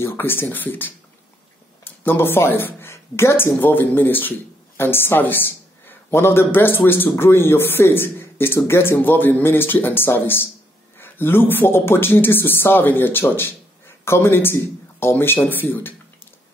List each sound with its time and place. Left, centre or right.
0.0 s a man's voice: left